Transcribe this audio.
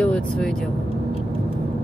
Делают свое дело.